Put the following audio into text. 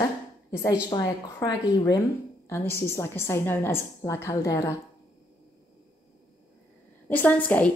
Is edged by a craggy rim, and this is, like I say, known as La Caldera. This landscape